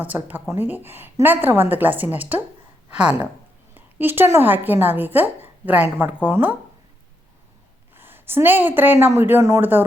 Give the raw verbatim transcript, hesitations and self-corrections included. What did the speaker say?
ಒಂದು ಸ್ವಲ್ಪ ಹಾಕ್ಕೊಂಡಿನಿ. ನಂತರ ಒಂದು ಗ್ಲಾಸಿನಷ್ಟು ಹಾಲು. ಇಷ್ಟನ್ನು ಹಾಕಿ ನಾವೀಗ ಗ್ರೈಂಡ್ ಮಾಡ್ಕೊಂಡು. ಸ್ನೇಹಿತರೆ, ನಮ್ಮ ವಿಡಿಯೋ ನೋಡಿದವರು.